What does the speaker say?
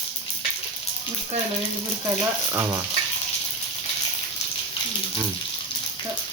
మిరపకాయలు, ఎండు మిరపకాయలు. ఆమా.